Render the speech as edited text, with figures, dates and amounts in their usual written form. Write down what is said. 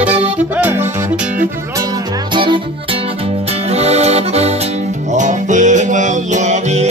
Apenas lo había.